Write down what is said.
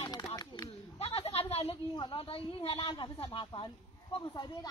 Kakase kabisa ole king'ololdoi, king'alal kabisa lakwani. Ko kisoibech.